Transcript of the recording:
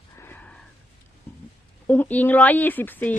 อุงอิง124